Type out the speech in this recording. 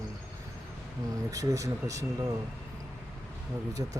ఎక్స్కేవేషన్ పొజిషన్లో విచిత్ర.